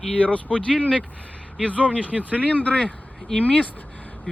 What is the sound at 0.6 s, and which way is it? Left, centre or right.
Speech, centre.